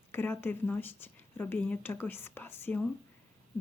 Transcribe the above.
Kreatywność, robienie czegoś z pasją.